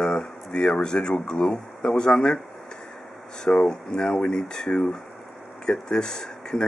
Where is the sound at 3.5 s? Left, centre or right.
Left.